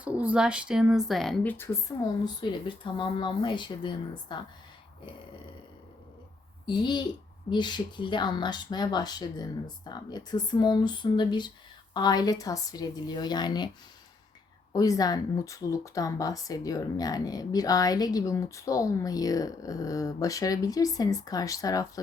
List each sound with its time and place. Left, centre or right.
0.0 s speech: centre
6.7 s speech: centre
14.7 s speech: centre